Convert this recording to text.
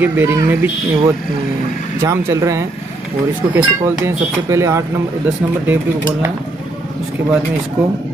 Bearing में भी वो जाम चल रहे हैं। और इसको कैसे खोलते हैं, सबसे पहले 8 number 10 number tape को खोलना है, उसके बाद में इसको।